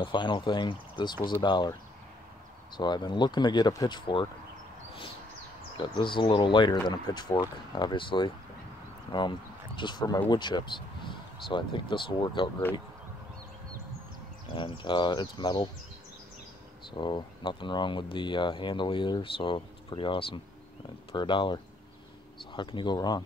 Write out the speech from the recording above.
The final thing, this was $1. So I've been looking to get a pitchfork, but this is a little lighter than a pitchfork, obviously, just for my wood chips. So I think this will work out great. And it's metal, so nothing wrong with the handle either, so it's pretty awesome for $1. So how can you go wrong?